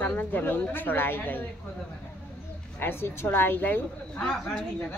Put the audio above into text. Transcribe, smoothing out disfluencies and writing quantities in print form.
में ज़मीन छुड़ाई गई, ऐसी छुड़ाई गई।